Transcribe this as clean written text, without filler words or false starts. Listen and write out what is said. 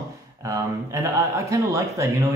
And I kind of like that, you know.